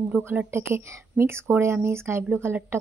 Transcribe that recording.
Blue কালারটাকে mix করে আমি sky blue কালারটা।